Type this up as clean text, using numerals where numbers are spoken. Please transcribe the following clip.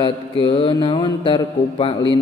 Ke naon tarku fa'lin.